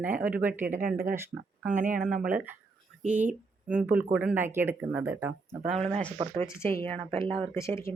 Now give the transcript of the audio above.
ഒരു പെട്ടിയുടെ രണ്ട് കഷ്ണം. അങ്ങനെയാണ് നമ്മൾ ഈ പുൽക്കൂട് ഉണ്ടാക്കിയെടുക്കുന്നത് കേട്ടോ. അപ്പോൾ നമ്മൾ മേശപ്പുറത്ത് വെച്ച് ചെയ്യുകയാണ്. അപ്പോൾ എല്ലാവർക്കും ശരിക്കും.